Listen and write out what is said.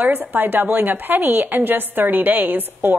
by doubling a penny in just 30 days, or